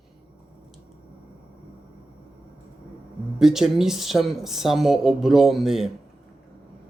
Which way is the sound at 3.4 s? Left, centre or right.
Centre.